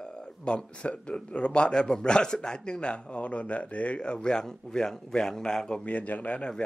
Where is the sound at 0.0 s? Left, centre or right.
Centre.